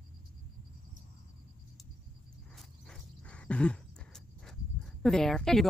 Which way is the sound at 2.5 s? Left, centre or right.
Centre.